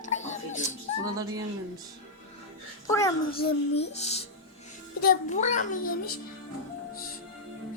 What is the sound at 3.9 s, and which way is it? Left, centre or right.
A child's voice, centre.